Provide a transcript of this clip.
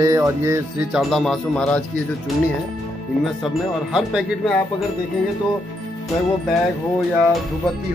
और ये श्री चांदा मासूम महाराज की ये जो चुन्नी है, इनमें सब में और हर पैकेट में आप अगर देखेंगे तो चाहे वो बैग हो या धूपबत्ती।